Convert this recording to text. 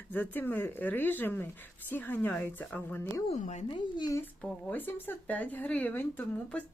За цими рижими всі ганяються, а вони у мене є по 85 гривень, тому.